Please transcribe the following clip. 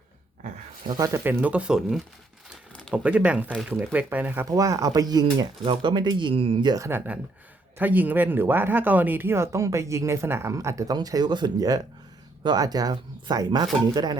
แล้วก็จะเป็นลูกกระสุน ผมก็จะแบ่งใส่ถุงเล็กๆไปนะครับ เพราะว่าเอาไปยิงเนี่ยเราก็ไม่ได้ยิงเยอะขนาดนั้น ถ้ายิงเล่นหรือว่าถ้ากรณีที่เราต้องไปยิงในสนาม อาจจะต้องใช้ลูกกระสุนเยอะ เราอาจจะใส่มากกว่านี้ก็ได้นะ